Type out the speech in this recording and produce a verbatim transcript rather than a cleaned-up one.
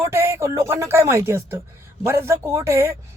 Court हे लोकांना काय माहिती असतं? बऱ्याचदा कोर्ट हे.